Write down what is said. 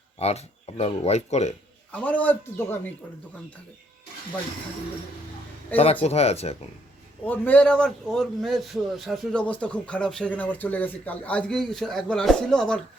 আর আপনার ওয়াইফ করে? আমারও তো দোকানই করে, দোকান থাকে, বাড়ি থাকে। এই তারা কোথায় আছে এখন? ওর মেয়ের আবার, ওর মেয়ের শাশুড়ির অবস্থা খুব খারাপ, সেখানে আবার চলে গেছে। কাল আজকেই সে একবার আসছিল, আবার।